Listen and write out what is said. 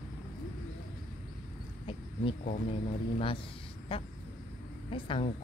はい、2個目乗りました。はい、3個。